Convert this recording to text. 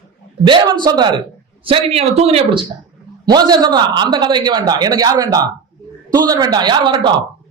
தேவன் சொல்றாரு, சரி நீ அந்த தூதனையே பிடிச்சுக்க. மோசே சொல்றான், அந்த கதை இங்க வேண்டாம், எனக்கு யார் வேண்டாம்? தூதன் வேண்டாம், யார் வரட்டும்?